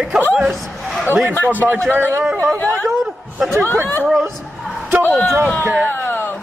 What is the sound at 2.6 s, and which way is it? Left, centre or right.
Speech, left.